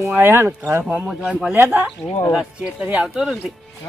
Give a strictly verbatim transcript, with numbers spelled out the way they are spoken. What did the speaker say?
હું આયા ને ઘર હોમો જોઈને મળ્યા હતા, રસ્તે આવતો નથી.